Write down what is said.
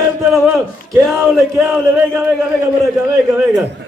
Que hable, que hable, venga, venga, venga por acá, venga, venga.